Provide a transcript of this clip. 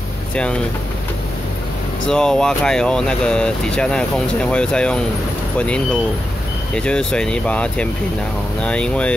这样之后挖开以后，那个底下那个空间会再用混凝土，也就是水泥把它填平了哦。那因为。